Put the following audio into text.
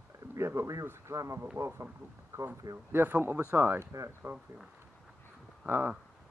Yeah, but we used to climb over the wall from cornfield. Yeah, from other side. Yeah, cornfield. Ah.